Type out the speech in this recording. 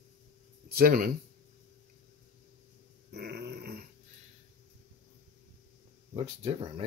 Cinnamon. Looks different.